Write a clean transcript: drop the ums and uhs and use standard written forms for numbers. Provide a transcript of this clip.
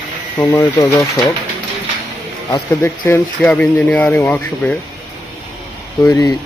সম্মানিত দর্শক, আজকে দেখছেন শিহাব ইঞ্জিনিয়ারিং ওয়ার্কশপে তৈরি।